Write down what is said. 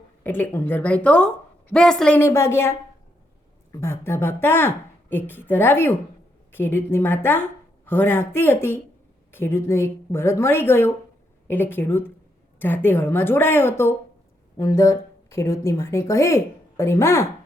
એટલે ઉંદરભાઈ તો ભેંસ લઈને ભાગ્યા. ભાગતા ભાગતા એક ખેતર આવ્યું. ખેડૂતની માતા હળ હાંકતી હતી. ખેડૂતનો એક બળદ મળી ગયો, એટલે ખેડૂત જાતે હળમાં જોડાયો હતો. ઉંદર ખેડૂતની માને કહે, અરે માં.